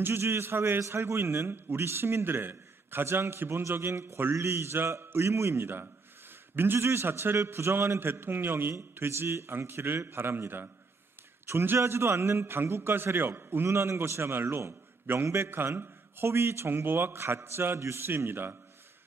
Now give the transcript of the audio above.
민주주의 사회에 살고 있는 우리 시민들의 가장 기본적인 권리이자 의무입니다. 민주주의 자체를 부정하는 대통령이 되지 않기를 바랍니다. 존재하지도 않는 반국가 세력 운운하는 것이야말로 명백한 허위 정보와 가짜 뉴스입니다.